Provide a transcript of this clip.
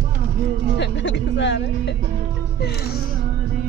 कैसा आ रहा है?